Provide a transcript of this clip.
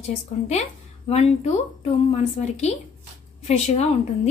చేసుకుంటే 1 to 2 months వరకు ఫ్రెష్గా ఉంటుంది.